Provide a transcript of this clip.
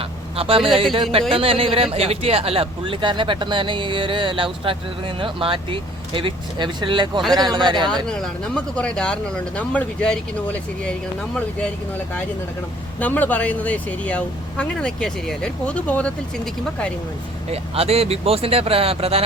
അപ്പം ഇത് പെട്ടെന്ന് തന്നെ ഇവരെ എവിറ്റ്, അല്ല, പുള്ളിക്കാരനെ പെട്ടെന്ന് തന്നെ ഈ ഒരു ലവ് സ്ട്രക്ചറിൽ നിന്ന് മാറ്റി എവിക്ഷനിലേക്ക് കൊണ്ടുവരാനുള്ള കാര്യമാണ്. ധാരണകളാണ്. നമുക്ക് കുറെ ധാരണകളുണ്ട്. നമ്മൾ വിചാരിക്കുന്ന പോലെ ശരിയായിരിക്കണം, നമ്മൾ വിചാരിക്കുന്ന പോലെ കാര്യം നടക്കണം, നമ്മൾ പറയുന്നതേ ശരിയാവും, അങ്ങനെ നിൽക്കിയാൽ ശരിയല്ല. ഒരു പൊതുബോധത്തിൽ ചിന്തിക്കുമ്പോൾ കാര്യങ്ങൾ മനസ്സിലാവും. അത് ബിഗ് ബോസിന്റെ പ്രധാന.